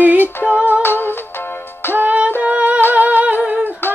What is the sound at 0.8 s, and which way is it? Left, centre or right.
Music, left.